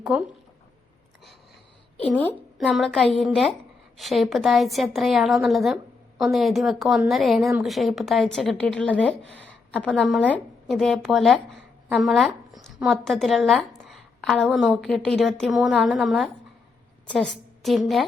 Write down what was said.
ഇനി നമ്മൾ കയ്യിന്റെ ഷേപ്പ് താഴ്ച എത്രയാണോ എന്നുള്ളത് ഒന്ന് എഴുതി വെക്കും. 1.5 നമുക്ക് ഷേപ്പ് താഴ്ച കിട്ടിയിട്ടുള്ളത്. അപ്പോൾ നമ്മൾ ഇതേപോലെ നമ്മളെ മൊത്തത്തിലുള്ള അളവ് നോക്കിയിട്ട് 23 നമ്മളെ ചെസ്റ്റിന്റെ.